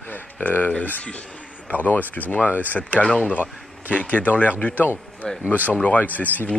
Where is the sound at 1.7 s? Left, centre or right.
Left.